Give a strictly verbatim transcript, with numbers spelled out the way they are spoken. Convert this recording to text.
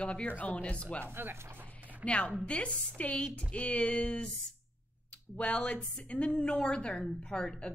You'll have your own as well. Okay. Now, this state is, well, it's in the northern part of